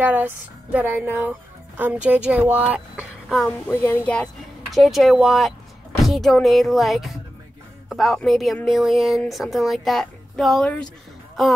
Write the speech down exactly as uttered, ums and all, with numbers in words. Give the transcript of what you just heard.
Us that I know, um, J J Watt, um, we're gonna guess, J J Watt, he donated like about maybe a million, something like that, dollars.